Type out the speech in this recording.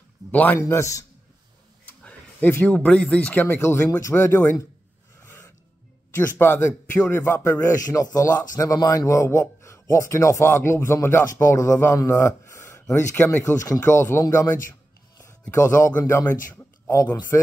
blindness. If you breathe these chemicals in, which we're doing, just by the pure evaporation off the lats, never mind we're wafting off our gloves on the dashboard of the van there, and these chemicals can cause lung damage, they cause organ damage, organ failure.